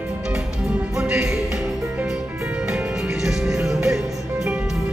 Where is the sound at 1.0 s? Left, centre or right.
Centre.